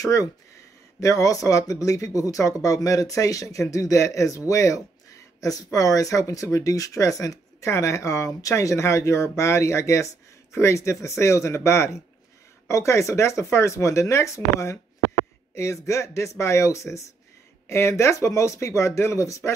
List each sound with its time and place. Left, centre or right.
0.0 s speech: left